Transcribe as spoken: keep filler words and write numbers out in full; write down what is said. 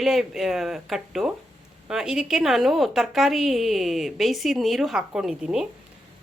ಕಟ್ಟು. ಇದಕ್ಕೆ ನಾನು ತರಕಾರಿ ಬೇಯಿಸಿದ ನೀರು ಹಾಕ್ಕೊಂಡಿದ್ದೀನಿ.